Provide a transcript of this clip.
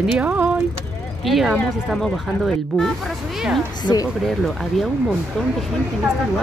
Ay, aquí llegamos, estamos bajando del bus y no puedo creerlo, había un montón de gente en este lugar.